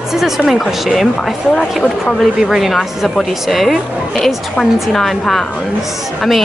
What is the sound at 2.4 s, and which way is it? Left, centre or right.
A woman's voice, centre.